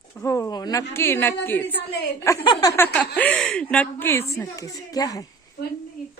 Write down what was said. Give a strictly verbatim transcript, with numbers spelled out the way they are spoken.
हो हो नक्की नक्कीच. चालेल. नक्कीच नक्कीच. क्या है? पण.